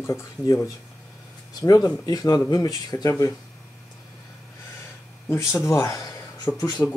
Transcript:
Как делать с медом, их надо вымочить хотя бы, часа два, чтобы вышло.